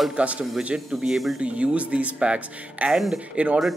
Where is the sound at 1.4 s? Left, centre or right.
Right.